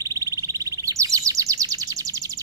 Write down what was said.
(no speech)